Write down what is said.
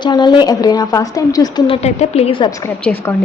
ఛానల్ని ఎవరైనా first time చూస్తున్నట్టయితే ప్లీజ్ సబ్స్క్రైబ్ చేసుకోండి.